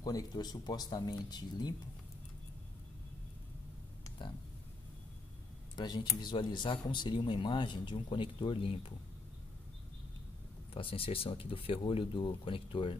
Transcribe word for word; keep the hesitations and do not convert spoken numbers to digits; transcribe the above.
Conector supostamente limpo, tá? Para a gente visualizar como seria uma imagem de um conector limpo. Faço a inserção aqui do ferrolho do conector.